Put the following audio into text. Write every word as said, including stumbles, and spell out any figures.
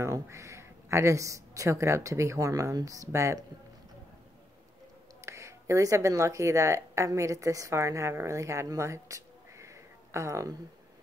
I just chalk it up to be hormones, but at least I've been lucky that I've made it this far and haven't really had much. Um,